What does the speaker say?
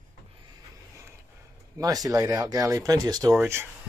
Nicely laid out galley, plenty of storage.